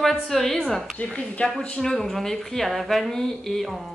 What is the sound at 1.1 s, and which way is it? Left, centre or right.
Speech, left.